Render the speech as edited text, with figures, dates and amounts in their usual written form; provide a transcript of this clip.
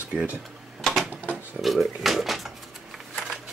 Good. Let's have a look here.